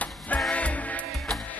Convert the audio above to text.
Fame.